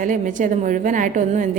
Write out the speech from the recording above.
ഉമ്മച്ചി അത് മുഴുവനായിട്ടൊന്നും എന്ത്